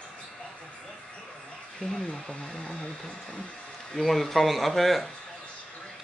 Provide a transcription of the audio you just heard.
Can you hand me my phone right now? I don't have a pencil. You want to call on the iPad?